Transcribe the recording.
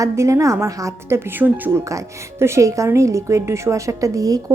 হাত দিলে না আমার হাতটা ভীষণ চুলকায়, তো সেই কারণেই লিকুইড ডিশওয়াশারটা দিয়েই।